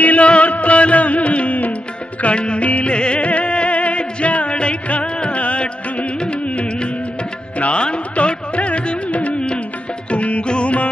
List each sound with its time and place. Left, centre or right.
0.0 s music: left